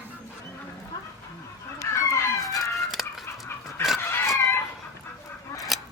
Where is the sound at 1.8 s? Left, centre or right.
Left.